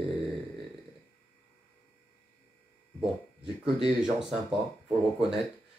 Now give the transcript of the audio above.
Bon, j'ai que des gens sympas, il faut le reconnaître.